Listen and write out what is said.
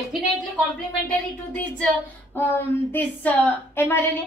Definitely complementary to this mRNA.